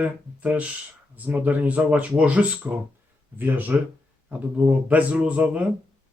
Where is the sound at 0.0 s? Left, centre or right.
Right.